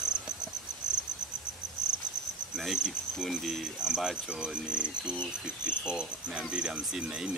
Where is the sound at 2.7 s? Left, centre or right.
Centre.